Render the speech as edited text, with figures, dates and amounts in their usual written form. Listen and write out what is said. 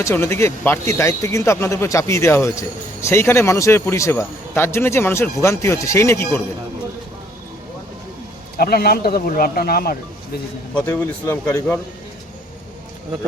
অন্যদিকে বাড়তি দায়িত্ব কিন্তু আপনাদের উপর চাপিয়ে দেওয়া হয়েছে, সেইখানে মানুষের পরিষেবা, তার জন্য যে মানুষের ভোগান্তি হচ্ছে সেই নিয়ে কী করবেন? আপনার নামটা তো বলুন, আপনার নাম আর ডেজিগনেশন। ফতেহুল ইসলাম কারিগর।